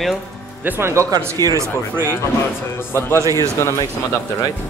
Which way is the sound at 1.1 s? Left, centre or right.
Right.